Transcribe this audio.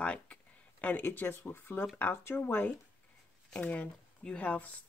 Like, and it just will flip out your way, and you have